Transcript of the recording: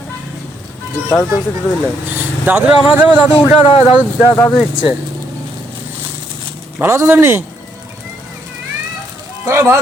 দাদু তো দুটো দিলে। দাদুরা আমরা দেবো, দাদু উল্টা দাদু দাদু দিচ্ছে। ভালো আছো তেমনি?